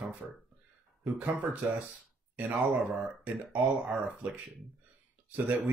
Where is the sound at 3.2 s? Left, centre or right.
Right.